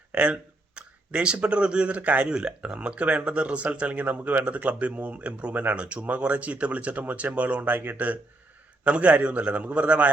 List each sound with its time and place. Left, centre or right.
0.1 s speech: right